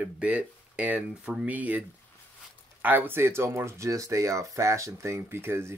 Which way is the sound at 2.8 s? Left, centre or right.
Right.